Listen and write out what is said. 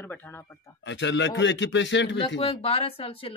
बैठाना पड़ता। अच्छा, लकवे की पेशेंट भी थी? लकवे 12 साल से।